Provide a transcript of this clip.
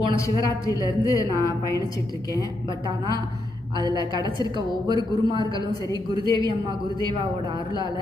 போன சிவராத்திரியிலேருந்து நான் பயணிச்சிட்ருக்கேன். பட் ஆனால் அதில் கிடச்சிருக்க ஒவ்வொரு குருமார்களும் சரி, குருதேவி அம்மா குருதேவாவோட அருளால்.